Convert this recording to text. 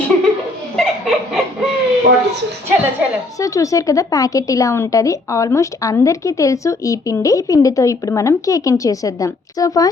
చలో చలో. సో చూసారు కదా, ప్యాకెట్ ఇలా ఉంటుంది. ఆల్మోస్ట్ అందరికీ తెలుసు ఈ పిండి. ఈ పిండితో ఇప్పుడు మనం కేక్ని చేసేద్దాం. So first